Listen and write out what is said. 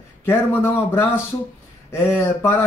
Quero mandar um abraço para